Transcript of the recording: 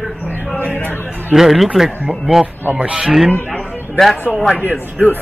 You know, it looks like more of a machine. That's the whole idea, is to do a